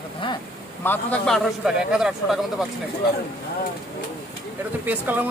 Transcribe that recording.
হ্যাঁ, মাত্র থাকবে 1800 টাকা, 1800 টাকার মধ্যে পাচ্ছেন এগুলো। এটা হচ্ছে পেস্ট কালার।